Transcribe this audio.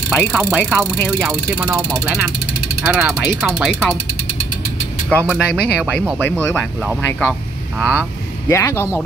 7070 heo dầu Shimano 105 R7070. Còn bên đây mấy heo 7170 các bạn, lộn hai con. Đó, giá con màu.